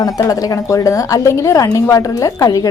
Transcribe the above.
തണുത്ത വെള്ളത്തിലേക്കാണ് കോരിയിടുന്നത്. അല്ലെങ്കിൽ റണ്ണിങ് വാട്ടറിൽ കഴുകി.